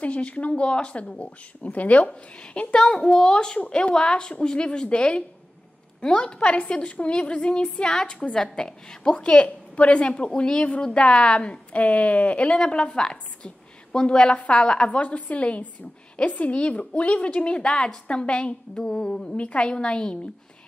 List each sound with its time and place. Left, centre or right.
0.0 s a woman's voice: left